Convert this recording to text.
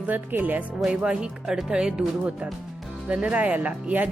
व्रत केल्यास वैवाहिक अडथळे दूर होतात. गणरायाला या.